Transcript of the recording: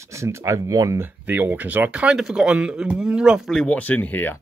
Since I've won the auction, so I've kind of forgotten roughly what's in here.